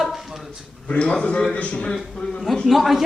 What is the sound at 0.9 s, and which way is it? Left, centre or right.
Speech, left.